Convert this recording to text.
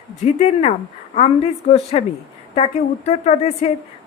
ধৃতের নাম আমরিশ গোস্বামী। তাকে উত্তরপ্রদেশের